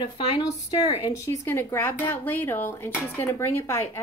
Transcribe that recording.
A final stir, and she's going to grab that ladle and she's going to bring it by.